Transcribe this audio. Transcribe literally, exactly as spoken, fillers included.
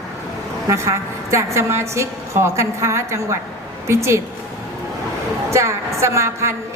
นะคะ จากสมาชิกหอการค้าจังหวัดพิจิตร จากสมาพันธ์